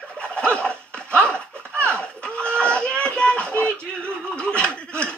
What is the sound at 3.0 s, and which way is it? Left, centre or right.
Music, centre.